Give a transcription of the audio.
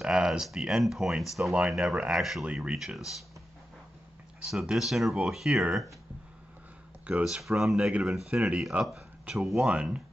As the endpoints the line never actually reaches. So this interval here goes from negative infinity up to 1.